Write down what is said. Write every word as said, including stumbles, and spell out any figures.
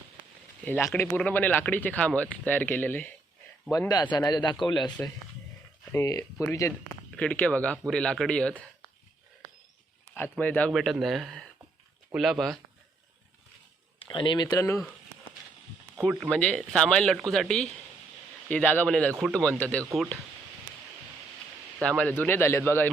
हे लाकडी पूर्णपणे लाकडीचे खांब आहेत तयार केलेले. बंद असा नाही तर दाखवलं असं. आणि पूर्वीचे खिडके बघा, पुरे लाकडी आहेत. आतमध्ये जाग भेटत नाही, कुलाप हा. आणि मित्रांनो, खूट म्हणजे सामान लटकूसाठी ही जागा बनवली, खूट म्हणतात ते खूट. सामान जुने झाले आहेत बघा.